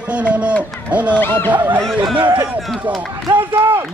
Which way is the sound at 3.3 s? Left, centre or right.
Right.